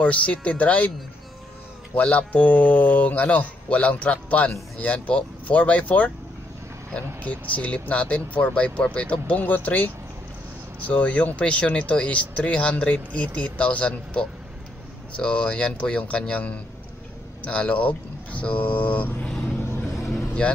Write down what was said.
For city drive. Wala pong ano, walang track pan. Yan po, 4x4. Yan, silip natin, 4x4 po ito. Bongo 3. So yung presyo nito is 380,000 po. So yan po yung kanyang loob. So yan.